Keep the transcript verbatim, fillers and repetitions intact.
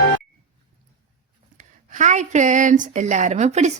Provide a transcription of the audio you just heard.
Hi friends, எல்லாரும் எப்படி?